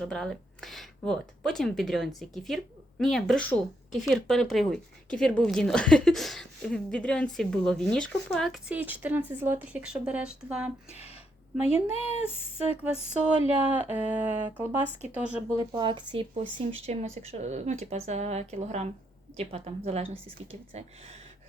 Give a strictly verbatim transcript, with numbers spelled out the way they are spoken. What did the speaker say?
Брали. Вот. Потім в Бідрьонці кефір. Ні, брешу, кефір перепригуй. Кефір був в Діно. В Бідрьонці було вінішко по акції чотирнадцять злотих, якщо береш два. Майонез, квасоля, е, колбаски теж були по акції по сім з чимось, якщо, ну, типа за кілограм, типа там, в залежності, скільки це.